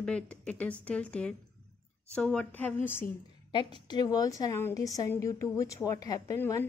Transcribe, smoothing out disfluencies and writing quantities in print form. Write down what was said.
Bit it is tilted. So what have you seen? That it revolves around the sun, due to which what happened? One